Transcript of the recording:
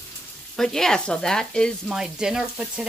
But yeah, so that is my dinner for today.